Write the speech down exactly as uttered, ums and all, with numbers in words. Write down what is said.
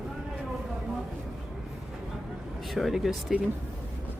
Şöyle göstereyim.